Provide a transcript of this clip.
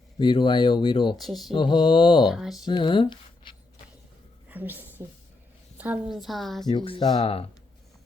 위로 와요, 위로. 70, 어허. 40. 응? 30, 3, 4, 6, 4.